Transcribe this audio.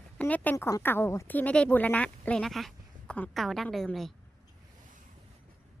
อันนี้เป็นของเก่าที่ไม่ได้บูรณะเลยนะคะ ของเก่าดั้งเดิมเลย